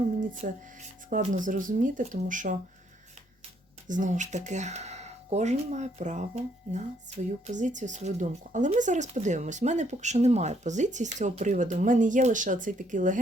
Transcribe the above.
Мені це складно зрозуміти, тому що, знову ж таки, кожен має право на свою позицію, свою думку. Але ми зараз подивимось. У мене поки що немає позиції з цього приводу. У мене є лише оцей такий легенький.